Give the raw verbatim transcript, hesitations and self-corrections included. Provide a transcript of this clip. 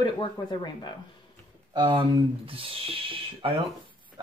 Would it work with a rainbow? Um, I don't.